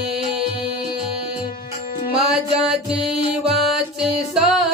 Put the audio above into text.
माझ्या जीवाचे.